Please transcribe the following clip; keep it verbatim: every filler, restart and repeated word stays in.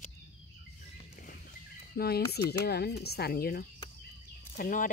หน่อยังสีแกว่ามันสั่นอยู่เนาะ คันหน่อ